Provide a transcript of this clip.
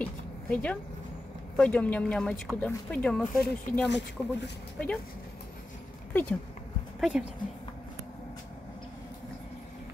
Пойдем? Пойдем, ням-нямочку дам. Пойдем, мой хороший, нямочку будет. Пойдем? Пойдем. Пойдем со мной.